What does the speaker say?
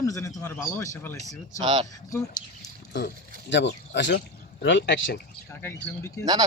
জানি তোমার ভালোবাসা ফেলাইছি, বুঝছো? আর তুমি যাবো, আসো, রোল অ্যাকশন। কাকা কি ফ্যামিলি? না না।